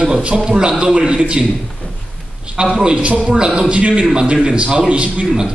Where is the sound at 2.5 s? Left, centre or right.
Right.